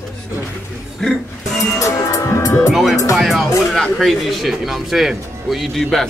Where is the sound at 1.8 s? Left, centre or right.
Left.